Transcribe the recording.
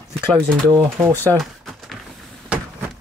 The closing door also.